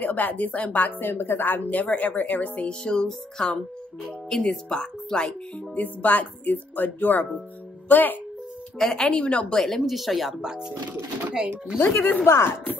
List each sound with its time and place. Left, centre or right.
0.0 s speech: left
2.8 s a woman's voice: left
5.8 s speech: left
8.7 s speech: centre
9.1 s a woman's voice: left
9.8 s speech: centre
10.4 s speech: centre
12.0 s speech: left
12.3 s speech: left